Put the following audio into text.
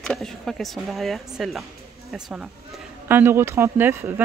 Je crois qu'elles sont derrière, celles-là. Elles sont là. 1,39 €,